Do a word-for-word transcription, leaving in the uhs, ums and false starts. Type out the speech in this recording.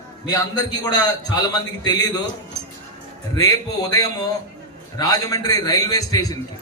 మీ అందరికీ కూడా చాలా మందికి తెలీదు, రేపు ఉదయము రాజమండ్రి రైల్వే స్టేషన్ కి.